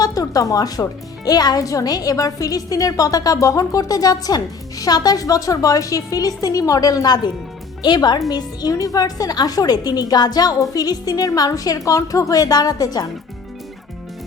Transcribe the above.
৭৪তম আসর। এ আয়োজনে এবার ফিলিস্তিনের পতাকা বহন করতে যাচ্ছেন ২৭ বছর বয়সী ফিলিস্তিনি মডেল নাদিন। এবার মিস ইউনিভার্সের আসরে তিনি গাজা ও ফিলিস্তিনের মানুষের কণ্ঠ হয়ে দাঁড়াতে চান।